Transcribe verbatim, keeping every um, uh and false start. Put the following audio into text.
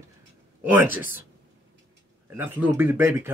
Oranges. And not the little bitty baby kind.